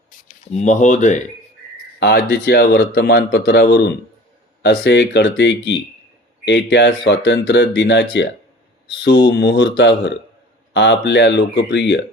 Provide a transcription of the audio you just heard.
महोदय, आजच्या वर्तमानपत्रावरून असे कळते की येत्या स्वातंत्र्य दिनाच्या सुमुहूर्तावर आपल्या लोकप्रिय.